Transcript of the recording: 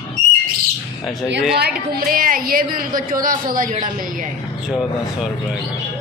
अच्छा, ये वाइट घूम रहे हैं, ये भी उनको 1400 का जोड़ा मिल जाएगा। 1400 रुपये का।